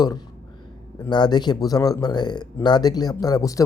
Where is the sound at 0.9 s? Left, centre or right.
Centre.